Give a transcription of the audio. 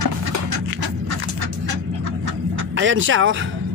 Ayan siya, oh.